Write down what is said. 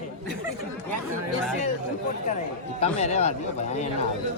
તમે રેવા દો ભાઈ, અહીંયા ના આવે.